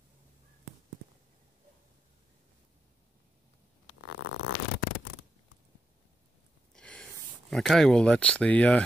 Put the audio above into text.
Okay, well that's the